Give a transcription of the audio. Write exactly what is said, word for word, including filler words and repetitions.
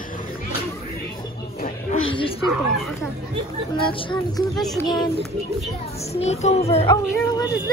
Oh, there's people. Okay. I'm gonna try to do this again. Sneak over. Oh, here, what is this?